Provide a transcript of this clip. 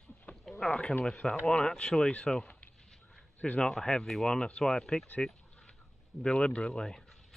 I can lift that one actually, so this is not a heavy one, that's why I picked it deliberately.